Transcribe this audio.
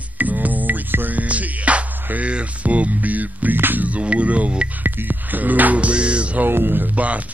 You know what I'm saying? Half of them be beaches or whatever. These club assholes buy.